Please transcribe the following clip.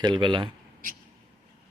বিকেলবেলা।